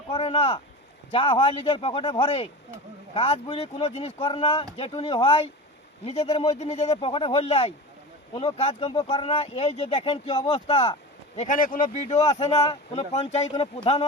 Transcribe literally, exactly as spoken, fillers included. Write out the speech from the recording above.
করে না, যা হয় নিজের পকেটে ভরে। কাজ বলে কোনো জিনিস করে না, যেটুনি হয় নিজেদের মধ্যে নিজেদের পকেটে ভরলাই, কোনো কাজকর্ম করে না। এই যে দেখেন কি অবস্থা, এখানে কোনো বিডিও আসে না, কোনো পঞ্চায়েত, কোনো প্রধান।